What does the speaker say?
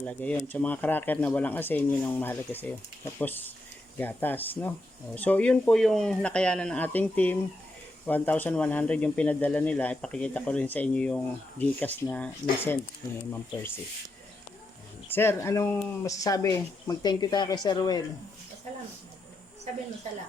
Mahalaga yun. Sa mga cracker na walang asin, yun ang mahalaga sa'yo. Tapos, gatas, no? Oh, so, yun po yung nakayanan ng ating team. 1,100 yung pinadala nila. Ipakikita ko rin sa inyo yung GCash na na-send ni Ma'am Percy. Sir, anong masasabi? Mag-thank you tayo kay Sir Ruel. Salamat. Sabihin mo salamat.